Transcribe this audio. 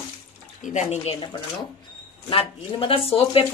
இதை நீங்கள் என்ன பண்ணணும், நான் இனிமேல் தான் சோப்பே.